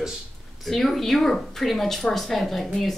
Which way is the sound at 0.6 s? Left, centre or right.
Centre.